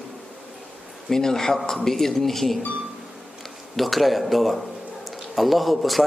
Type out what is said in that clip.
Min al haq bi idnihi. Do kraja dova. Allahov poslanik.